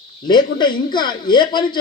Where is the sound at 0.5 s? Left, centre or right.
Centre.